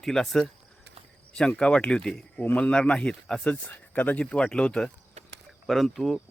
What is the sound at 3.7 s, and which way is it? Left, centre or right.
Speech, left.